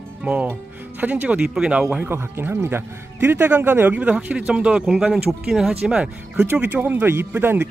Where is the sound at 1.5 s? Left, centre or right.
Centre.